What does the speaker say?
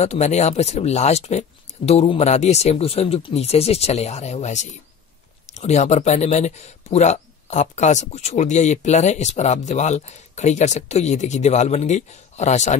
तो मैंने यहाँ पर सिर्फ लास्ट में दो रूम बना दिए same to same, जो नीचे से चले आ रहे हैं वैसे ही। और यहाँ पर पहले मैंने पूरा आपका सब कुछ छोड़ दिया। ये पिलर है, इस पर आप दीवार खड़ी कर सकते हो। ये देखिए दीवार बन गई और आसानी।